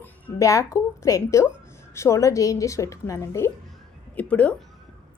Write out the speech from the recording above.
Back front shoulder join చేసి పెట్టుకున్నానండి. ఇప్పుడు.